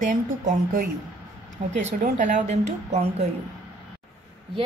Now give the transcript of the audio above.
Them to conquer you. Okay, so don't allow them to conquer you.